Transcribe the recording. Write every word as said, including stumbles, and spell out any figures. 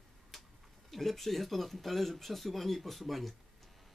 Lepsze jest to na tym talerzu przesuwanie i posuwanie.